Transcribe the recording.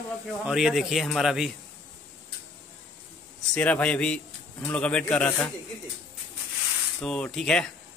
और ये देखिए हमारा भी शेरा भाई अभी हम लोग का वेट कर रहा था, तो ठीक है।